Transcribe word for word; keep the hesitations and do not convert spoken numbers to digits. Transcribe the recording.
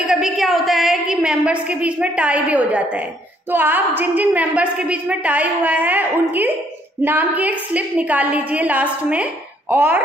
कभी क्या होता है कि मेंबर्स के बीच में टाई भी हो जाता है, तो आप जिन जिन मेंबर्स के बीच में टाई हुआ है उनकी नाम की एक स्लिप निकाल लीजिए लास्ट में और।